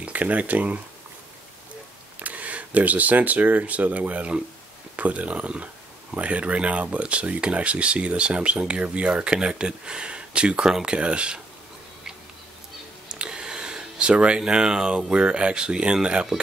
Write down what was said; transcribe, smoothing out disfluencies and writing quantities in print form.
Connecting. There's a sensor, so that way I don't put it on my head right now, but so you can actually see the Samsung GearVR connected to Chromecast. So right now we're actually in the